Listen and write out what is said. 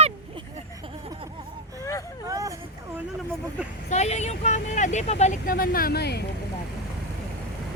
Ulo lumabog. Sayang yung camera. Di, pabalik naman mama eh.